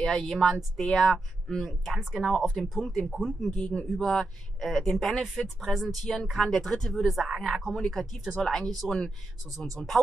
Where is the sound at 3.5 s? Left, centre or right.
Centre.